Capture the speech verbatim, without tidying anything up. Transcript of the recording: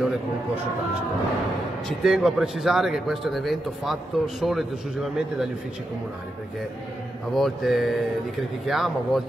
Concorso tacito. Ci tengo a precisare che questo è un evento fatto solo ed esclusivamente dagli uffici comunali, perché a volte li critichiamo, a volte